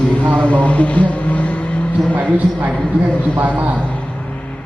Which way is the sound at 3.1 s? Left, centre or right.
Left.